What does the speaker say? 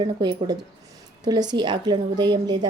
కోయకూడదు. తులసి ఆకులను ఉదయం లేదా.